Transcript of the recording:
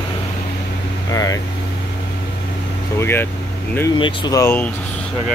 All right, so we got new mixed with old. I got